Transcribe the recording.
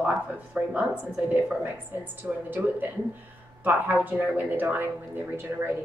Life of 3 months, and so therefore it makes sense to only do it then. But how would you know when they're dying and when they're regenerating?